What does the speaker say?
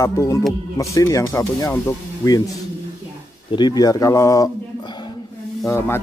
Satu untuk mesin, yang satunya untuk winch. Jadi biar kalau